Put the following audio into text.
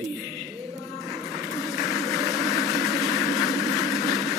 है।